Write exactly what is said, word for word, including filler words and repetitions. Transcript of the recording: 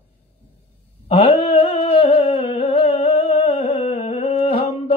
अल्हम्दुलिल्लाह।